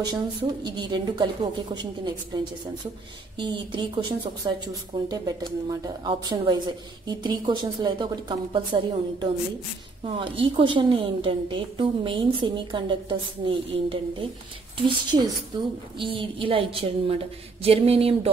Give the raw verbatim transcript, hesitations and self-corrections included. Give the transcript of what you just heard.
Questions ఇది రెండు కలిపి ఒకే క్వశ్చన్ కింద ఎక్స్ప్లెయిన్ చేశాను. సో ఈ త్రీ క్వశ్చన్స్ ఒకసారి చూసుకుంటే బెటర్ అనమాట. ఆప్షన్ వైజ్ ఈ త్రీ క్వశ్చన్స్లో అయితే ఒకటి కంపల్సరీ ఉంటుంది. ఈ క్వశ్చన్ ఏంటంటే two main semi కండక్టర్స్ని ఏంటంటే ట్విస్ట్ చేస్తూ ఈ ఇలా ఇచ్చారనమాట. జెర్మేనియం.